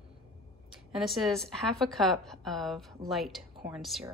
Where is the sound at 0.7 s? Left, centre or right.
Centre.